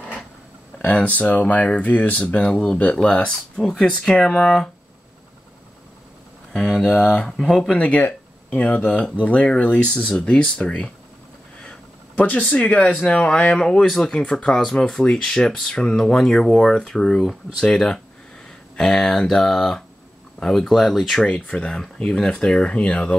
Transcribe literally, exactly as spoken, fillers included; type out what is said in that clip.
And so my reviews have been a little bit less. Focus camera. And uh, I'm hoping to get, you know, the, the later releases of these three. But just so you guys know, I am always looking for Cosmo Fleet ships from the One Year War through Zeta. And uh, I would gladly trade for them, even if they're, you know, the